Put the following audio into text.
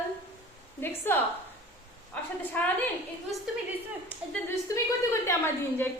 দেখছো, ওর সাথে সারাদিন এই দুষ্টুমি দুষ্টুমি দুষ্টুমি করতে করতে আমার দিন যায়।